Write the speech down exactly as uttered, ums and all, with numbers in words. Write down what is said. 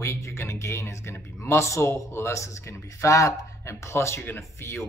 Weight you're gonna gain is gonna be muscle, less is gonna be fat, and plus you're gonna feel